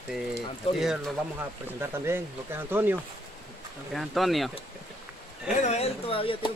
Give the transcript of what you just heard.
Aquí lo vamos a presentar también, lo que es Antonio. Lo que es Antonio. Bueno, él todavía tiene.